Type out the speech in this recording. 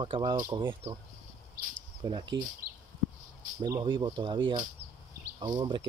Acabado con esto, pero aquí vemos vivo todavía a un hombre que